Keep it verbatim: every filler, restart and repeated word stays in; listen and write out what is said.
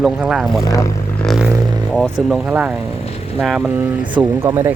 ลงข้างล่างหมดนะครับ พอซึมลงข้างล่างนามันสูงก็ไม่ได้